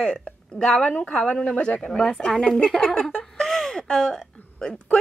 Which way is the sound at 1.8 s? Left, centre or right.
Centre.